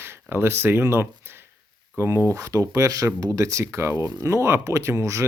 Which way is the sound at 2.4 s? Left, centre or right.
Right.